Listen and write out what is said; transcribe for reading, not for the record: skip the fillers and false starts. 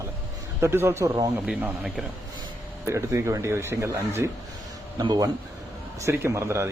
That is also wrong அப்படின்னு நான் நினைக்கிறேன். எடுத்து வைக்க வேண்டிய விஷயங்கள் 5. நம்பர் 1, சிரிக்க மறந்துடாதீங்க.